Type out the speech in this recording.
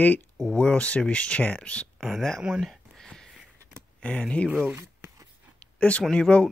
World Series champs on that one. And he wrote, this one he wrote,